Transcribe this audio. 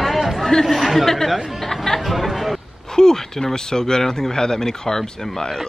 Whew, dinner was so good. I don't think I've had that many carbs in my